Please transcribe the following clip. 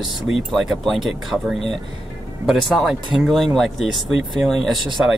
Sleep, like a blanket covering it. But it's not like tingling, like the sleep feeling. It's just that I